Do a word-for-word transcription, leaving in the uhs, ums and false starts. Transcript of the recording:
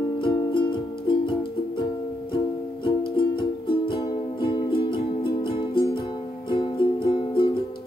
(no speech)